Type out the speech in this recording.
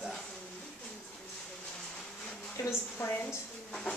That? It was planned.